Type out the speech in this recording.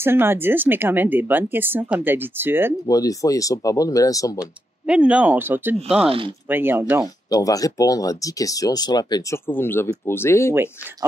Seulement 10, mais quand même des bonnes questions comme d'habitude. Bon, des fois, elles sont pas bonnes, mais là, elles sont bonnes. Mais non, elles sont toutes bonnes. Voyons donc. On va répondre à 10 questions sur la peinture que vous nous avez posées. Oui.